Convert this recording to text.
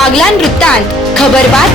बागलाण वृत्तांत, खबरबात.